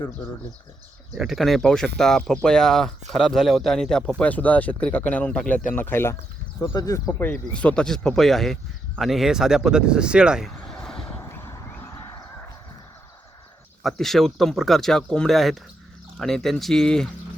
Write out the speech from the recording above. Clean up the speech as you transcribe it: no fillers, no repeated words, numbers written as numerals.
रुपये रोज निघते. या ठिकाणी पाहू शकता, पपया खराब झाल्या होत्या आणि त्या पपयासुद्धा शेतकरी काकांनी आणून टाकल्या त्यांना खायला. स्वतःचीच पपई ती. स्वतःचीच पपई आहे आणि हे साध्या पद्धतीचं शेड आहे. अतिशय उत्तम प्रकारच्या कोंबड्या आहेत आणि त्यांची.